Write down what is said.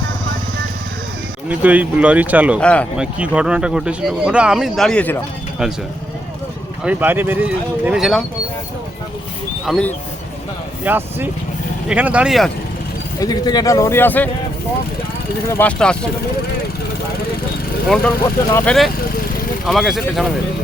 আপনি তো এই লরির চালক? হ্যাঁ। মানে কি ঘটনাটা ঘটেছিল বলুন? ওটা আমি দাঁড়িয়েছিলাম। আচ্ছা। আমি বাইরে বেরিয়ে নেমেছিলাম, আমি আসছি, এখানে দাঁড়িয়ে আছি, এদিক থেকে একটা লরি আসে, এদিক থেকে বাসটা আসছিল, কন্ট্রোল করতে না পেরে আমাকে সে পেছনে মেরেছে।